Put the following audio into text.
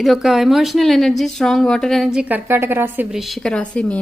ఇది ఒక emotional energy, strong water energy. కర్కాటక రాశి, వృశ్చిక రాశి, మీన.